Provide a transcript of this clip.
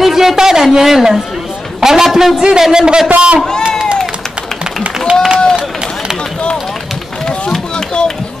Viens-t'en, Daniel. On l'applaudit, Daniel Breton. Monsieur Breton.